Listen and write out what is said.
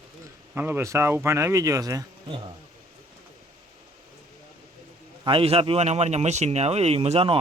હાલો ભાઈ, ચા ઉફાણ આવી ગયો છે. આવી ચા પીવાની અમારે ત્યાં મશીન ને આવે એવી મજા ન.